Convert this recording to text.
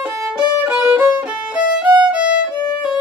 (no speech)